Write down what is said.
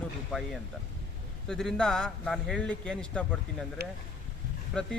ರೂಪಾಯಿ ಅಂತ. ಸೊ ಇದರಿಂದ ನಾನು ಹೇಳಲಿಕ್ಕೆ ಏನು ಇಷ್ಟಪಡ್ತೀನಿ ಅಂದರೆ, ಪ್ರತಿ